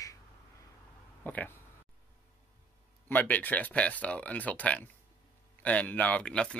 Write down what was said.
Okay. My bitch ass passed out until 10. And now I've got nothing.